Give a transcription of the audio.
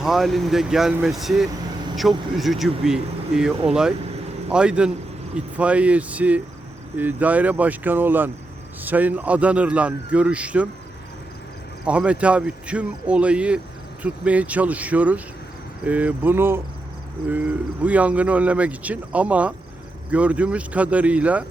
Halinde gelmesi çok üzücü bir olay. Aydın İtfaiyesi Daire Başkanı olan Sayın Adanır'la görüştüm. Ahmet abi, tüm olayı tutmaya çalışıyoruz. Bu yangını önlemek için ama gördüğümüz kadarıyla.